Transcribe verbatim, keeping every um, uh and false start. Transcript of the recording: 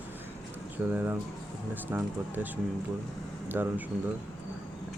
চলে এলাম ওখানে স্নান করতে। সুইমিং পুল দারুণ সুন্দর।